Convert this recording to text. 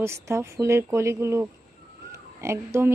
অবস্থা, ফুলের কলিগুলো একদম।